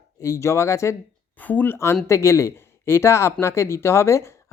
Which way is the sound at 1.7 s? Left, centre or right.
Left.